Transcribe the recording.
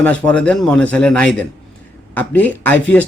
মাস পরে দেন, মনে চাইলে নাই দেন। আপনি আইপিএস।